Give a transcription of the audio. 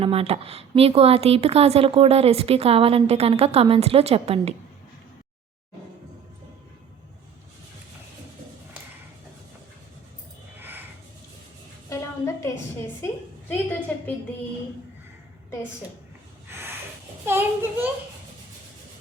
అన్నమాట. మీకు ఆ తీపి కాజాలు కూడా రెసిపీ కావాలంటే కనుక కమెంట్స్లో చెప్పండి. ఎలా ఉందో టేస్ట్ చేసి రీతు చెప్పిద్ది. టేస్ట్. ఏంటిది?